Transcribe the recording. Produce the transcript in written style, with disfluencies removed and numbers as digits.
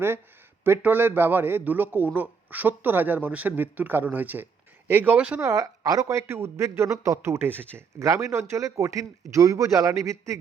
পেট্রোলের ব্যবহারে 2,69,000 মানুষের মৃত্যুর কারণ হয়েছে। এই গবেষণার আরও কয়েকটি উদ্বেগজনক তথ্য উঠে এসেছে। গ্রামীণ অঞ্চলে কঠিন জৈব জ্বালানি ভিত্তিক।